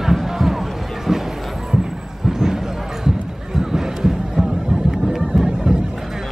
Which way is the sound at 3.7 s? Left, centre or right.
Centre.